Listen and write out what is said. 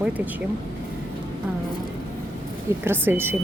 Чим і красивіший.